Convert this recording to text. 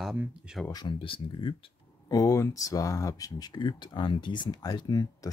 Ich habe auch schon ein bisschen geübt. Und zwar habe ich nämlich geübt an diesen alten, das